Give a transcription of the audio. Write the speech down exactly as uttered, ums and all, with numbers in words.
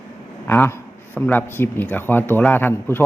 เอาสำหรับคลิปนี้ก็ขอตัวลาท่านผู้ชม